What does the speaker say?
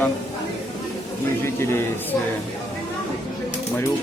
И жители с Мариуполя.